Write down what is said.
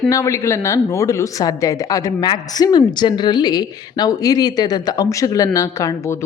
ರತ್ನಾವಳಿಗಳನ್ನು ನೋಡಲು ಸಾಧ್ಯ ಇದೆ. ಆದರೆ ಮ್ಯಾಕ್ಸಿಮಮ್ ಜನರಲ್ಲಿ ನಾವು ಈ ರೀತಿಯಾದಂಥ ಅಂಶಗಳನ್ನು ಕಾಣ್ಬೋದು.